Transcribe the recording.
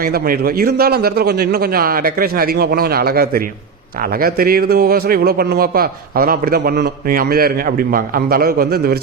தான் பண்ணிட்டு இருக்கோம். இருந்தாலும் அந்த இடத்துல கொஞ்சம் இன்னும் கொஞ்சம் டெக்கரேஷன் அதிகமாக போனால் கொஞ்சம் அழகாக தெரியும். அழகாக தெரியுறது ஓசரம் இவ்வளோ பண்ணுமாப்பா, அதெல்லாம் அப்படி தான் பண்ணணும், நீங்கள் அமைதியாக இருங்க அப்படிம்பாங்க. அந்த அளவுக்கு வந்து இந்த.